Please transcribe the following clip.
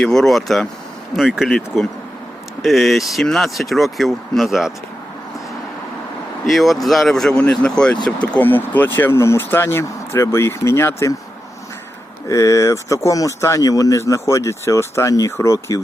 Ворота, ну і калітку, 17 років назад. І от зараз вже вони знаходяться в такому плачевному стані, треба їх міняти. В такому стані вони знаходяться останніх років.